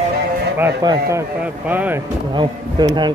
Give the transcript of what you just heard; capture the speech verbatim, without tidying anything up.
ไปไปไปไปไปเราเดินทาง